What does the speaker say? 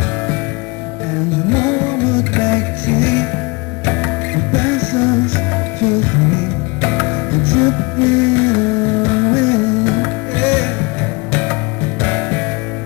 And your mom would make tea, the pencils for free, and took it away.